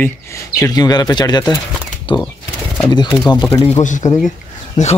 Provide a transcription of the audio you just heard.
खिड़कियों वगैरह पे चढ़ जाता है। तो अभी देखो इसको हम पकड़ने की कोशिश करेंगे। देखो।